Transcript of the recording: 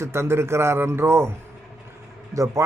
தந்திருக்கிறார் என்றோ. இந்த.